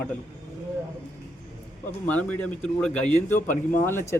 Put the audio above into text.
మాటలు. పాపం మన మీడియా మిత్రులు కూడా గయ్యంతో పనికి మాలిన.